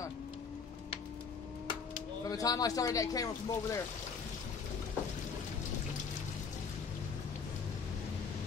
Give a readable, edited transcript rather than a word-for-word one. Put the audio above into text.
From the time I started that camera from over there.